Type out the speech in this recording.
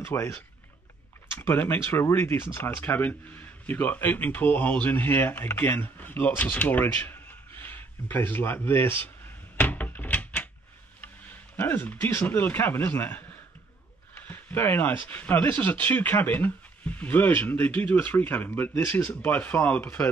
Lengthways, but it makes for a really decent sized cabin. You've got opening portholes in here, again, lots of storage in places like this. That is a decent little cabin, isn't it? Very nice. Now this is a two cabin version. They do do a three cabin, but this is by far the preferred